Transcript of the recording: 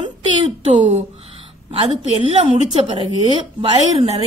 தீர்த்து. அது எல்லாம் முடிச்ச பிறகு வயிறு நிறைய.